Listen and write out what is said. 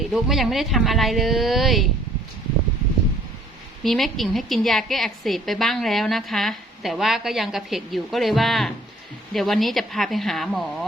ลูกไม่ยังไม่ได้ทำอะไรเลย มีแม่กิ่งให้กินยาแก้อักเสบไปบ้างแล้วนะคะ แต่ว่าก็ยังกระเพกอยู่ก็เลยว่า เดี๋ยววันนี้จะพาไปหาหมอ